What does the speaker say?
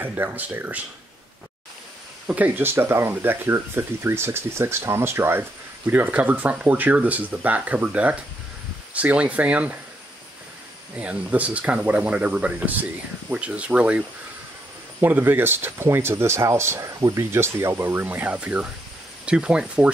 Head downstairs. Okay, just step out on the deck here at 5366 Thomas Drive. We do have a covered front porch here. This is the back covered deck. Ceiling fan. And this is kind of what I wanted everybody to see, which is really one of the biggest points of this house would be just the elbow room we have here. 2.4